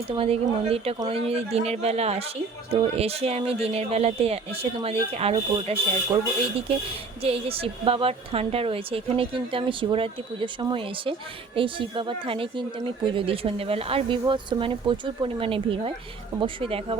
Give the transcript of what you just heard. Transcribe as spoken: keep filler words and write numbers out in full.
তোমাদেরকে মন্দিরটা কোনোদিন যদি দিনের বেলা আসি, তো এসে আমি দিনের বেলাতে এসে তোমাদেরকে আরও পুরোটা শেয়ার করব। এইদিকে যে এই যে শিব বাবার থানটা রয়েছে, এখানে কিন্তু আমি শিবরাত্রি পুজোর সময় এসে এই শিব বাবার থানে কিন্তু আমি পুজো দিই সন্ধেবেলা। আর বীভৎস মানে প্রচুর পরিমাণে ভিড় হয়, অবশ্যই দেখাবো।